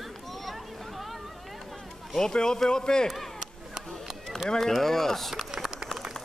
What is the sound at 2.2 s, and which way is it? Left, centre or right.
Speech, centre.